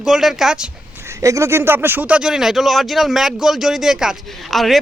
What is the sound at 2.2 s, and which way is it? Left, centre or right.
Speech, centre.